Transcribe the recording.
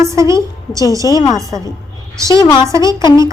Vasavi, Jai Jai Vasavi. Shri Vasavi Kanyaka.